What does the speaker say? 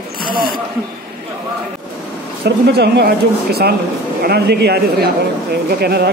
Sir पूछना चाहूँगा, आज जो किसान अनाज लेके आए थे सर यहाँ पर, उनका कहना रहा।